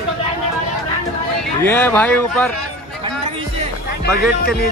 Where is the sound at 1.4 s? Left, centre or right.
Centre.